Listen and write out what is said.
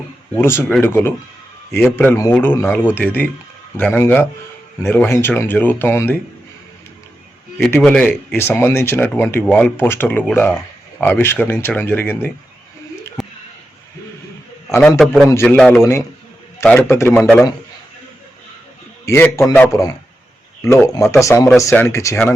ఉరుసు వేడుకలు ఏప్రిల్ 3, 4 తేదీ ఘనంగా నిర్వహించడం జరుగుతోంది. ఇటీవలే ఈ సంబంధించినటువంటి వాల్ పోస్టర్లు కూడా ఆవిష్కరించడం జరిగింది. అనంతపురం జిల్లాలోని తాడిపత్రి మండలం కొండాపురంలో మత సామరస్యానికి చిహ్నం.